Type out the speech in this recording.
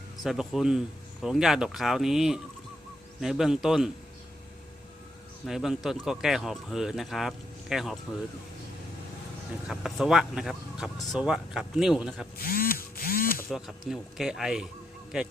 สรรพคุณของหญ้าดอกขาวนี้ ในเบื้องต้น ก็แก้หอบหืดนะครับ แก้หอบหืด ขับปัสสาวะนะครับ ขับปัสสาวะขับนิ่วนะครับ ขับปัสสาวะขับนิ่วแก้ไอ แก้